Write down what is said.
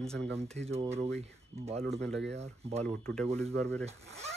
Tension कम थी जो और हो गई, बाल उड़ने लगे यार, बाल बहुत टूटे गोल इस बार मेरे।